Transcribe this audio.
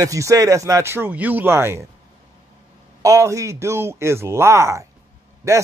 If you say that's not true, you lying. All he do is lie. That's